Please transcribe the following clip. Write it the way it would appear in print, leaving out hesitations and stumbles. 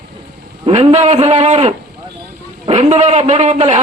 నంద్యాల జిల్లా వారు 2300.